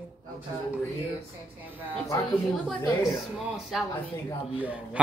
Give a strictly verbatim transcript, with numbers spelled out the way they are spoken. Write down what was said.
Which is over here. Yeah, Santan Valley. If I could move You look like there, a small salamander. I think I'll be all right.